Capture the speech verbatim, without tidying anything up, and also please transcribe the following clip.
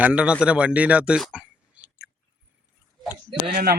രണ്ടെണ്ണത്തിന് വണ്ടീനകത്ത്. ഇതിനെ.